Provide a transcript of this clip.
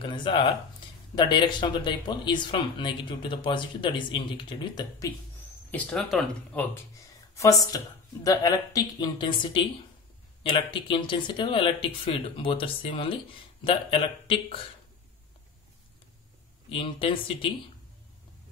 As R. The direction of the dipole is from negative to the positive, that is indicated with the P. ಇಷ್ಟನ್ನು ತೊಗೊಂಡಿದ್ದೀವಿ. Okay, first the electric intensity ಅಥವಾ electric field, both are same only. The electric intensity.